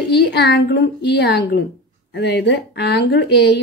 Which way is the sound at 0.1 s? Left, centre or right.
Left.